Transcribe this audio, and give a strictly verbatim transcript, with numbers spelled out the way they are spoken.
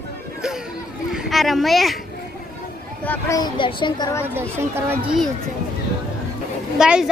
આ રમૈયા. તો આપણે દર્શન કરવા દર્શન કરવા જઈએ છીએ ગાઈઝ.